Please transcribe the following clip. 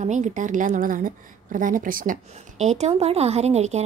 സമയം കിട്ടാറില്ല എന്നുള്ളതാണ് പ്രധാന പ്രശ്നം. ഏറ്റവും പാട് ആഹാരം കഴിക്കാൻ.